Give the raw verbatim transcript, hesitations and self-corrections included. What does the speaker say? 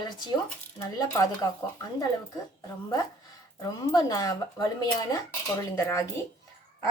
வளர்ச்சியும் நல்லா பாதுகாக்கும். அந்த அளவுக்கு ரொம்ப ரொம்ப ந வலிமையான பொருள் இந்த ராகி.